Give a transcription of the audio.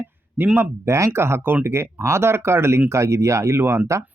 ನಿಮ್ಮ ಬ್ಯಾಂಕ್ ಅಕೌಂಟ್ಗೆ Aadhaar card link ಆಗಿದೆಯಾ ಇಲ್ವಾ ಅಂತ.